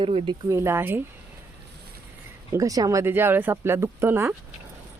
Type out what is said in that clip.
आयुर्वेदिक वेल आहे. घशामध्ये ज्यावेळेस आपल्या दुखतो ना.